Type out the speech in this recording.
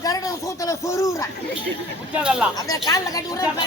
கருடன் சூத்துல சொருகுறேன். குச்சாதெல்லாம். அப்படியே காலில் கட்டி விடுறேன்.